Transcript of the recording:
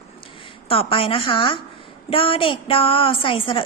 ต่อไปนะคะ ดอเด็กดอใส่สระ